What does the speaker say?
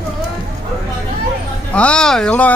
వెళ్దాం.